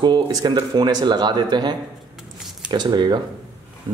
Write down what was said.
को इसके अंदर फ़ोन ऐसे लगा देते हैं, कैसे लगेगा?